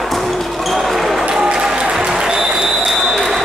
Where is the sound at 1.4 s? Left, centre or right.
Centre.